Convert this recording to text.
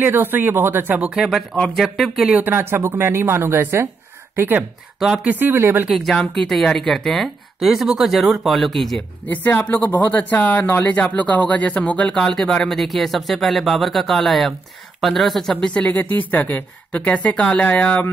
लिए दोस्तों ये बहुत अच्छा बुक है, बट ऑब्जेक्टिव के लिए उतना अच्छा बुक मैं नहीं मानूंगा इसे, ठीक है। तो आप किसी भी लेवल के एग्जाम की तैयारी करते हैं तो इस बुक को जरूर फॉलो कीजिए, इससे आप लोग को बहुत अच्छा नॉलेज आप लोग का होगा। जैसे मुगल काल के बारे में देखिए, सबसे पहले बाबर का काल आया 1526 से लेकर 30 तक है, तो कैसे काल आया,